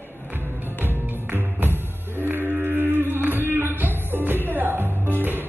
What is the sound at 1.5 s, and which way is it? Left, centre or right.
Singing, right.